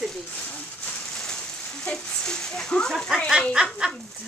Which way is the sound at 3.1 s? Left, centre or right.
Centre.